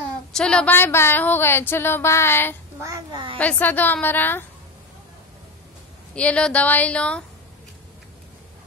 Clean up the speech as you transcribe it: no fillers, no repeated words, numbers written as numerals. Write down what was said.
चलो bye bye, हो गए, चलो bye. Bye bye. पैसा दो हमारा, ये लो दवाई लो।